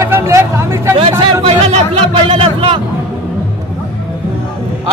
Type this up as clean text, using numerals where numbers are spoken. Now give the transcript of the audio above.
Sir, पहिला लेफ्टला, पहिला लेफ्टला.